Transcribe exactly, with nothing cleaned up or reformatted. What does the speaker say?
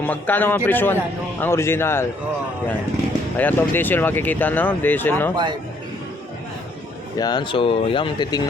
Magkano ang presyo Original yan, no? Ang original? Oo. Yan. Kaya to diesel makikita, no? Diesel, no? one five. Yan, so yan titingnan.